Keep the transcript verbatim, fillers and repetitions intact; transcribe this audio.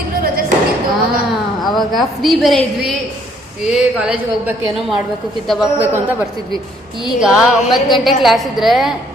ರಜೆ ಸಿಕ್ಕಿತ್ತು. ಹಾ, ಅವಾಗ ಫ್ರೀ ಬೇರೆ ಇದ್ವಿ. ಏ, ಕಾಲೇಜಿಗೆ ಹೋಗ್ಬೇಕು, ಏನೋ ಮಾಡಬೇಕು, ಕಿತ್ತಬಾಕ್ಬೇಕು ಅಂತ ಬರ್ತಿದ್ವಿ. ಈಗ ಒಂಬತ್ತು ಗಂಟೆ ಕ್ಲಾಸ್ ಇದ್ರೆ.